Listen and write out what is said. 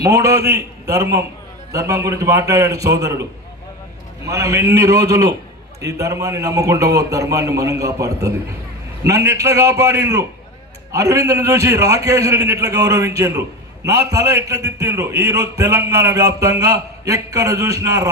మూడోది ధర్మం. ధర్మం గురించి మాట్లాడాడు సోదరుడు. మనం ఎన్ని రోజులు ఈ ధర్మాన్ని నమ్ముకుంటావో ధర్మాన్ని మనం కాపాడుతుంది. నన్ను ఎట్లా కాపాడిండ్రు? అరవింద్ని చూసి రాకేష్ రెడ్డిని ఎట్లా గౌరవించిండ్రు? నా తల ఎట్లా తిట్టిండ్రు? ఈరోజు తెలంగాణ వ్యాప్తంగా ఎక్కడ చూసినా.